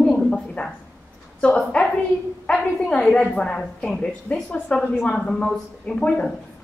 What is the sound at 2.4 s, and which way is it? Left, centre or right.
A woman's voice, centre.